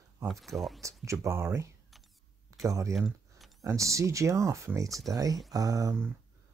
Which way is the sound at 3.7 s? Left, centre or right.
Right.